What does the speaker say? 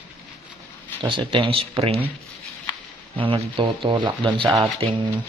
Tapos ito yung spring na nagtutulak doon sa ating